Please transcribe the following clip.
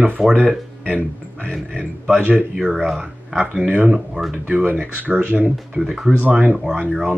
Afford it and budget your afternoon, or to do an excursion through the cruise line or on your own.